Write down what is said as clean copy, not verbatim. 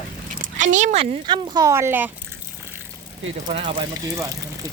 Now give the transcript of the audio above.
อันนี้เหมือนอัมพรเลย ที่แต่คนนั้นเอาไปเมื่อกี้ป่ะมันติด